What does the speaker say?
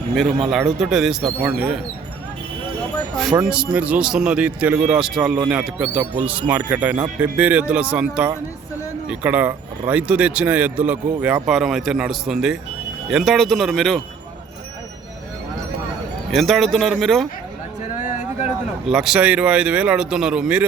మీరు మళ్ళీ అడుగుతుంటే తీస్తా పోండి. ఫ్రెండ్స్, మీరు చూస్తున్నది తెలుగు రాష్ట్రాల్లోనే అతిపెద్ద బుల్స్ మార్కెట్ అయిన పెబ్బేరు ఎద్దుల సంత. ఇక్కడ రైతు తెచ్చిన ఎద్దులకు వ్యాపారం అయితే నడుస్తుంది. ఎంత అడుగుతున్నారు మీరు? ఎంత అడుగుతున్నారు మీరు? 1,25,000 అడుగుతున్నారు. మీరు.